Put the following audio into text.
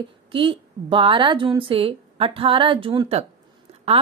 कि 12 जून से 18 जून तक।